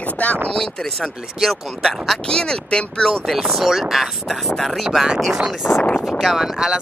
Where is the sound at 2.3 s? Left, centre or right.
Centre.